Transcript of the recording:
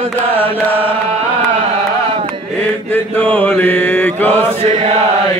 אם תתנו לי כוס של יין.